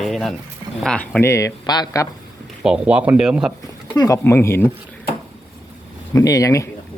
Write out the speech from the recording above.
นั่น อ่ะ วันนี้ปะกับป้อครัวคนเดิมครับ ก๊อฟเมืองหิน มันนี่อย่างนี้